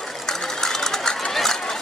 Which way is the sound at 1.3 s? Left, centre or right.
Centre.